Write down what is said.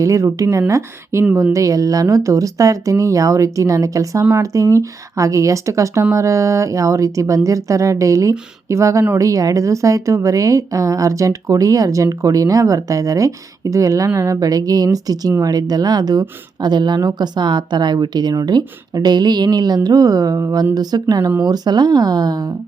Daily ರುಟೀನನ್ನು ಇನ್ನು ಮುಂದೆ ಎಲ್ಲನೂ ತೋರಿಸ್ತಾ ಇರ್ತೀನಿ. ಯಾವ ರೀತಿ ನಾನು ಕೆಲಸ ಮಾಡ್ತೀನಿ, ಹಾಗೆ ಎಷ್ಟು ಕಸ್ಟಮರ್ ಯಾವ ರೀತಿ ಬಂದಿರ್ತಾರೆ ಡೈಲಿ. ಇವಾಗ ನೋಡಿ, 2 ದಿವಸ ಆಯಿತು, ಬರೀ ಅರ್ಜೆಂಟ್ ಕೊಡಿ, ಅರ್ಜೆಂಟ್ ಕೊಡಿನೇ ಬರ್ತಾಯಿದ್ದಾರೆ. ಇದು ಎಲ್ಲ ನಾನು ಬೆಳಗ್ಗೆ ಏನು ಸ್ಟಿಚಿಂಗ್ ಮಾಡಿದ್ದಲ್ಲ, ಅದೆಲ್ಲನೂ ಕಸ ಆ ಥರ ಆಗಿಬಿಟ್ಟಿದೆ ನೋಡಿರಿ. ಡೈಲಿ ಏನಿಲ್ಲ ಅಂದರೂ ಒಂದು ದಿವ್ಸಕ್ಕೆ ನಾನು 3 ಸಲ.